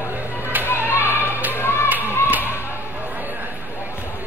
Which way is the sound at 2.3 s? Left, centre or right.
Right.